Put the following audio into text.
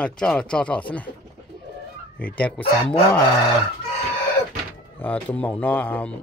Cho cho cho xem này. Vì ta cũng sao mua tụi màu nó.